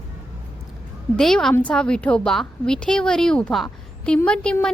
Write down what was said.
देव आमचा विठोबा विठेवरी उभा, टिंबटिंब.